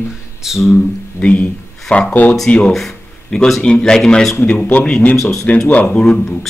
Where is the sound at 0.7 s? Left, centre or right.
Left.